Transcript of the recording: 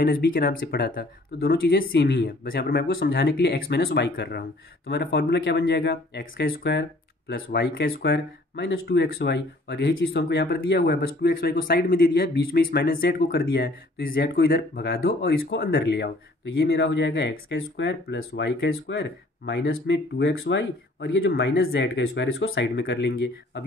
Minus B के नाम से पढ़ा था, तो दोनों चीज़ें सेम ही है। बस यहाँ पर मैं आपको समझाने के लिए x minus Y कर रहा हूँ। तो हमारा फॉर्मूला क्या बन जाएगा, एक्स का square plus Y का square minus 2xy, और यही चीज़ तो हमको यहाँ पर दिया हुआ है, बस 2xy को साइड में दे दिया है, बीच में इस माइनस जेड को कर दिया है, तो इस जेड को इधर भगा दो और इसको अंदर ले आओ। तो ये मेरा हो जाएगा एक्स का square plus Y का स्क्वायर माइनस में 2xy, और ये जो माइनस जेड का स्क्वायर इसको साइड में कर लेंगे। अब।